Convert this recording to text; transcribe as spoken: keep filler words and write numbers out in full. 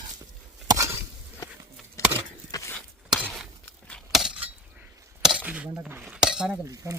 ఇది బండ పైన. పైన.